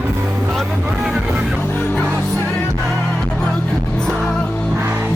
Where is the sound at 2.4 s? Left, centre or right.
Centre.